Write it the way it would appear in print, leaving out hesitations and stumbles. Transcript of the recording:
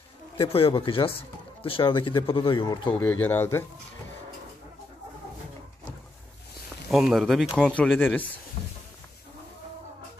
Depoya bakacağız. Dışarıdaki depoda da yumurta oluyor genelde. Onları da bir kontrol ederiz.